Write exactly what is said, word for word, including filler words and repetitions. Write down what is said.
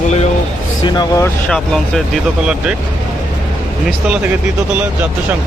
শ্রীনগর সাত লঞ্চের দ্বিতীয়তলার ডেক। নিচতলা থেকে দ্বিতীয়তলার যাত্রী সংখ্যা।